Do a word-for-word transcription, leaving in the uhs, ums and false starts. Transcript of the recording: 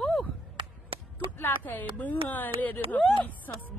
Tout latè ebranle devan pwisans.